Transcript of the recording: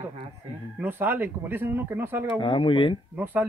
Ajá, sí. No salen, como dicen uno que no salga uno. Ah, muy bien. No sale.